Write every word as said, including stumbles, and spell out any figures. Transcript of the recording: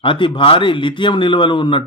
అతి భారీ లిథియం నిల్వలు ఉన్నట్టు.